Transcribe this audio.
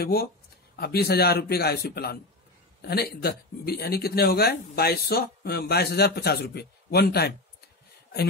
वो, अब 20,000 रुपये का आईसीयू प्लान, यानी कितने हो गए 22,050 रुपये वन टाइम।